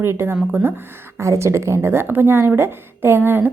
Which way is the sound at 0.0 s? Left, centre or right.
Right.